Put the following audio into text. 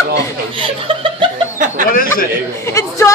What is it? It's